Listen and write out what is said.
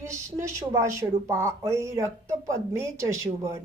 কৃষ্ণ শুভা স্বরূপা ওই রক্তপদ্মে চ শুভ।